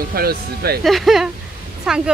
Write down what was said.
快乐10倍。唱歌。